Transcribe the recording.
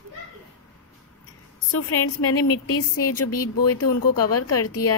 So friends, मैंने मिट्टी से जो बीज बोए थे उनको कवर कर दिया।